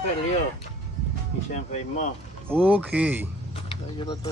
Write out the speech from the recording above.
Peleó y se enfermó. Ok. Yo lo estoy.